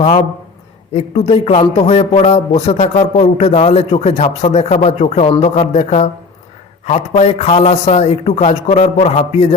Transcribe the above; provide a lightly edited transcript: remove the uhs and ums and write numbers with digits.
ভাব, একটুতেই ক্লান্ত হয়ে পড়া, বসে থাকার পর উঠে দাঁড়ালে চোখে ঝাপসা দেখা বা চোখে অন্ধকার দেখা, হাত পায়ে খাল আসা, একটু কাজ করার পর হাঁপিয়ে যাওয়া।